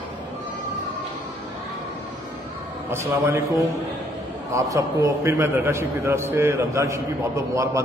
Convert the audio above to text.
अस्सलाम वालेकुम, आप सबको फिर मैं दरगाह शरीफ की तरफ से रमज़ान शरीफ की बहुत बहुत मुबारकबाद।